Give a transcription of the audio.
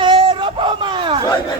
অপমান।